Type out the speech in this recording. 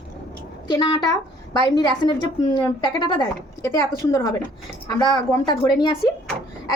কেনা আটা বা এমনি রেশনের যে প্যাকেট আটা দেয়, এতে এত সুন্দর হবে না। আমরা গমটা ধরে নিয়ে আসি।